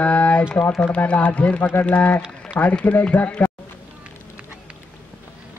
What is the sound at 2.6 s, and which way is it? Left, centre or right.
Speech, left.